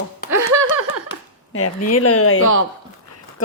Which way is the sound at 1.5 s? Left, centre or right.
Left.